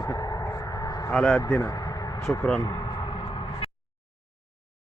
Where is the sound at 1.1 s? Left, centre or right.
Centre.